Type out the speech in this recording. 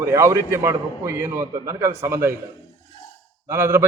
ಯಾವ ರೀತಿ ಮಾಡಬೇಕು, ಏನು ಅಂತ ನನಗೆ ಅದಕ್ಕೆ ಸಂಬಂಧ ಇಲ್ಲ. ನಾನು ಅದರ ಬಗ್ಗೆ.